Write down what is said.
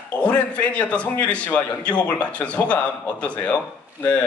오랜 팬이었던 성유리 씨와 연기 호흡을 맞춘 소감 어떠세요? 네.